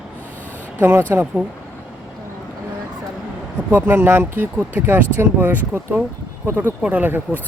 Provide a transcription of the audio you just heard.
কেমন আছেন আপু? আপু, আপনার নাম কি, কোত্থেকে আসছেন, বয়স কত, কতটুকু পড়ালেখা করছেন?